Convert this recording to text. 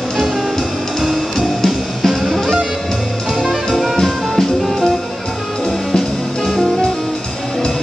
(no speech)